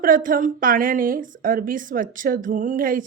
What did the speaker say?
प्रथम पाण्याने अरबी स्वच्छ धुवून घ्यायची.